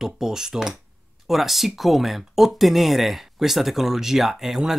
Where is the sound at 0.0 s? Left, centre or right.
Centre.